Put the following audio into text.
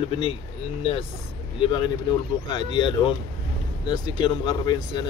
البني للناس اللي باغيين يبنيو البقاع ديالهم، الناس اللي كانوا مغربين سنة.